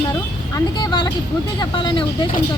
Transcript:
అందుకే వాళ్ళకి బుద్ధి చెప్పాలనే ఉద్దేశంతో.